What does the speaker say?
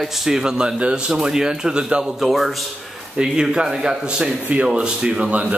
Like Steve and Linda's, and when you enter the double doors, you kind of got the same feel as Steve and Linda.